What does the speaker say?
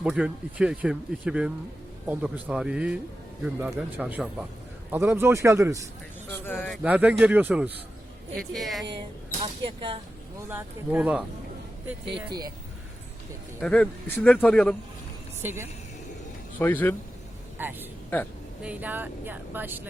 Bugün 2 Ekim 2019 tarihi günlerden çarşamba. Adana'mıza hoş geldiniz. Nereden geliyorsunuz? Fethiye. Akyaka, Muğla Akyaka. Muğla. Fethiye. Fethiye. Efendim isimleri tanıyalım. Sevim Soy isim Er. Er. Leyla Başlı.